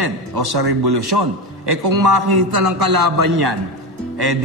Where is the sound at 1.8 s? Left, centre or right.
Right.